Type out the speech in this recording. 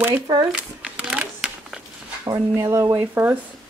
Wafers. Hornillo wafers.